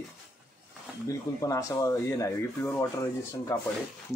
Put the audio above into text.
बिलकुल पण असं हे नाही, हे pure water resistant कापड आहे.